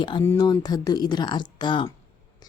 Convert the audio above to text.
ಅನ್ನುವಂಥದ್ದು ಇದರ ಅರ್ಥ.